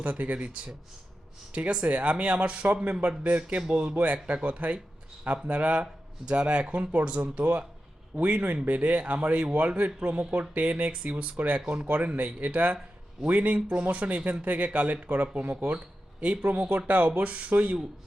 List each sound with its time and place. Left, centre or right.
0.0 s speech: right